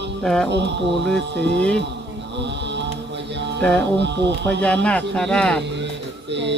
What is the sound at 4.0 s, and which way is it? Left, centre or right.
Speech, right.